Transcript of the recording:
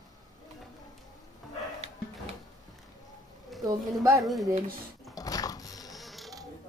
Tô ouvindo o barulho deles.